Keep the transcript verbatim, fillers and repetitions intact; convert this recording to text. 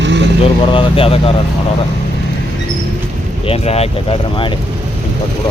ದೂರ ಬರೋದೈತಿ, ಅದಕ್ಕೆ ಅವ್ರು ಮಾಡೋರ. ಏನ್ರ ಹಾಕಿ ಕಡ್ರೆ ಮಾಡಿ ಹಿಂಗೆ ಕೊಟ್ಬಿಡು.